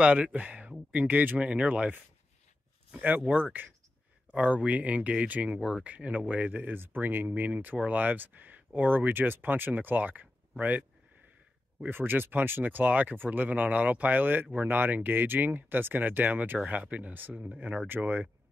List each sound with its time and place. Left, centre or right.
0.0 s speech: right
5.6 s speech: centre
5.9 s speech: right
11.9 s speech: right
17.8 s speech: right